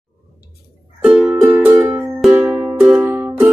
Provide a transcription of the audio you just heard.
(no speech)